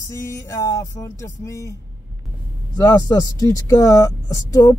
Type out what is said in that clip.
See front of me, that's the streetcar stop.